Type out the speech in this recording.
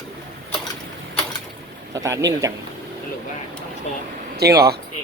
สตาร์ทนิ่มจัง สรุปว่าต้องโช้ค จริงเหรอ?